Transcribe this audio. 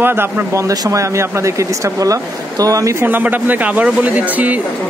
আপনার বন্ধের সময় আমি আপনাদেরকে ডিস্টার্ব করলাম। তো আমি ফোন নাম্বারটা আপনাদেরকে আবারও বলে দিচ্ছি।